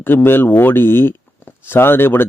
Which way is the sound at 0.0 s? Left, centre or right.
Left.